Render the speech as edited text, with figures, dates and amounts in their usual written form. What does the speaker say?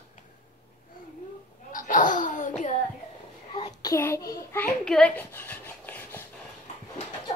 Oh, God. Okay, I'm good.